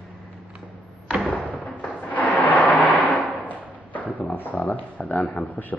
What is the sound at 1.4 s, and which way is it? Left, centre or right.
Thump, right.